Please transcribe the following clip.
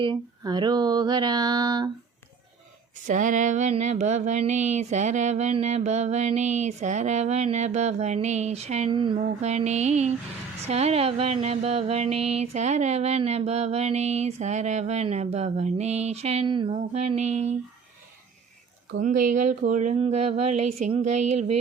அரோகரா. சரவண பவனே சரவண பவனே சரவண பவனே ஷண்முகனே. சரவண பவனே சரவண பவனே சரவண பவனே ஷண்முகனே. கொங்கைகள் கொழுங்க வளை செங்கையில்.